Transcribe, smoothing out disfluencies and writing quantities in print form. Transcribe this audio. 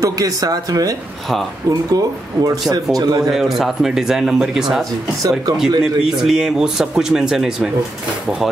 के साथ में हाँ उनको व्हाट्सएप फोटो है और साथ में डिजाइन नंबर के साथ और कितने पीस लिए हैं वो सब कुछ मेंशन है इसमें। बहुत।